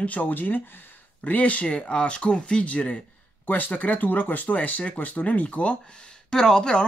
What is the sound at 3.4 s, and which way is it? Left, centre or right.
Speech, left.